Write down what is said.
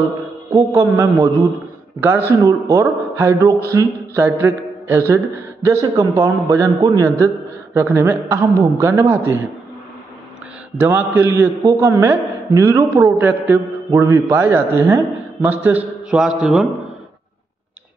कोकम में मौजूद गार्सिनोल और hydroxy citric acid जैसे कंपाउंड वजन को नियंत्रित रखने में अहम भूमिका निभाते हैं। दिमाग के लिए कोकम में न्यूरोप्रोटेक्टिव गुण भी पाए जाते हैं। मस्तिष्क स्वास्थ्य एवं।